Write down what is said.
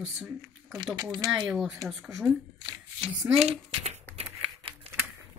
Как только узнаю, я его сразу скажу. Дисней.